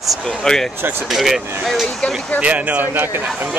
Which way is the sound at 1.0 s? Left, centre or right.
Centre.